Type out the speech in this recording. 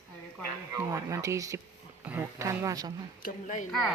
งวดวันที่ 16 ธันวาคม กำไร ค่ะ